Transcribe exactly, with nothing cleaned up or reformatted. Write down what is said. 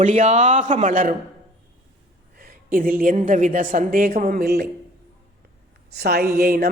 ஒளியாக மலரும். இதில் எந்தவித சந்தேகமும் இல்லை. சாயியை.